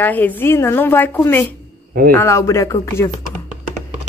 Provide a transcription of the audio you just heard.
A resina não vai comer. Olha lá o buracão que já ficou.